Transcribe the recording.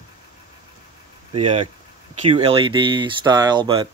The QLED style, but